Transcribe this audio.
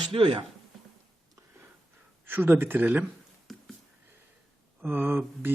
Başlıyor ya. Şurada bitirelim.